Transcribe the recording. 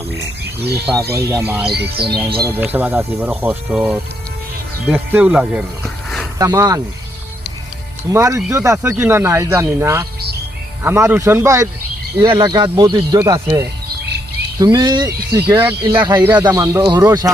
ই পাগল জামাই, বুঝছো নি? আমি বড় বেশবাদ আছি, বড় কষ্ট। দেখতেও লাগে। দামান, তোমার ইজ্জত আছে কি না নাই জানি না, আমার হুসেন ভাইর ই এলাকাত বহুত ইজ্জত আছে। তুমি সিগারেট ইলা খাইরা দামান্দ হুরো।